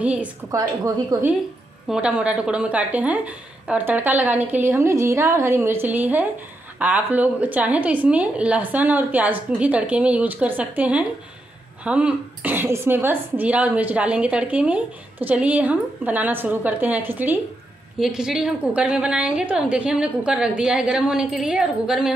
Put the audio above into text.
इसको गोभी को भी मोटा मोटा टुकड़ों में काटे हैं। और तड़का लगाने के लिए हमने जीरा और हरी मिर्च ली है। आप लोग चाहें तो इसमें लहसुन और प्याज भी तड़के में यूज कर सकते हैं। हम इसमें बस जीरा और मिर्च डालेंगे तड़के में। तो चलिए हम बनाना शुरू करते हैं खिचड़ी। ये खिचड़ी हम कुकर में बनाएंगे। तो हम देखिए हमने कुकर रख दिया है गर्म होने के लिए और कुकर में।